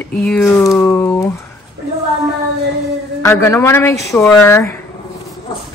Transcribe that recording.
You are gonna wanna make sure.